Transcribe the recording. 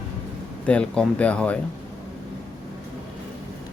তেল কম দেওয়া হয়।